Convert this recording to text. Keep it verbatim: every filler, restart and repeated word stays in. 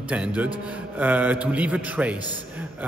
Intended uh, to leave a trace.